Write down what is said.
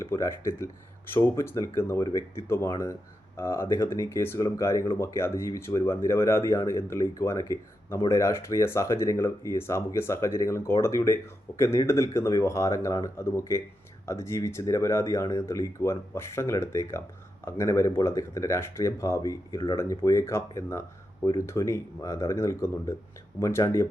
ഇപ്പോൾ രാഷ്ട്രീയത്തിൽ ക്ഷോഭിച്ചു നിൽക്കുന്ന ഒരു വ്യക്തിത്വമാണ്. അദ്ദേഹത്തിന് ഈ കേസുകളും കാര്യങ്ങളുമൊക്കെ അതിജീവിച്ചു വരുവാൻ, നിരപരാധിയാണ് എന്ന് തെളിയിക്കുവാനൊക്കെ നമ്മുടെ രാഷ്ട്രീയ സാഹചര്യങ്ങളും ഈ സാമൂഹ്യ സാഹചര്യങ്ങളും കോടതിയുടെ ഒക്കെ നീണ്ടു നിൽക്കുന്ന വ്യവഹാരങ്ങളാണ്. അതുമൊക്കെ അതിജീവിച്ച് നിരപരാധിയാണ് എന്ന് തെളിയിക്കുവാൻ വർഷങ്ങളെടുത്തേക്കാം. അങ്ങനെ വരുമ്പോൾ അദ്ദേഹത്തിന്റെ രാഷ്ട്രീയ ഭാവി ഇരുളടഞ്ഞു പോയേക്കാം എന്ന ഒരു ധ്വനി നിറഞ്ഞു നിൽക്കുന്നുണ്ട്. ഉമ്മൻചാണ്ടിയെ.